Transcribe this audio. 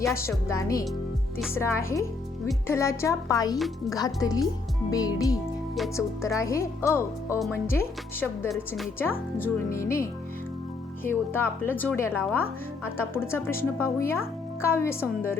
या शब्दाने. तिसरा आहे विठ्ठलाच्या पायी घातली बेडी. याचं उत्तर आहे अ. अ म्हणजे शब्दरचनेच्या जुळणीने. हे होतं आपलं जोड्या लावा. आता पुढचा प्रश्न पाहूया, काव्य सौंदर्य.